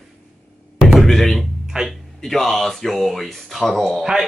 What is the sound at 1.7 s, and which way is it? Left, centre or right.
Speech, right.